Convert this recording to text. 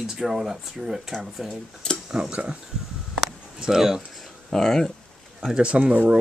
Growing up through it, kind of thing. Okay. So, Yeah. All right. I guess I'm gonna roll.